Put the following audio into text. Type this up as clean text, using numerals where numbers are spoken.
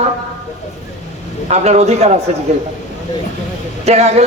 আপনার অধিকার আছে জিজ্ঞেস। টাকা গেলে।